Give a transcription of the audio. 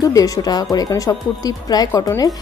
150 টাকা করে। এখানে সব কুর্তি প্রায় কটনের।